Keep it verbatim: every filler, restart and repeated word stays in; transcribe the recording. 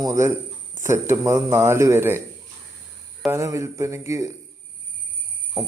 മുതൽ സെപ്റ്റംബർ നാല് വരെ. വിൽപ്പനയ്ക്ക്.